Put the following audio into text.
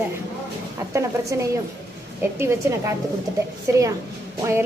அத்தனை பிரச்சனையும் எட்டி வச்சு நான் காத்து கொடுத்துட்டேன். சரியா? உன்.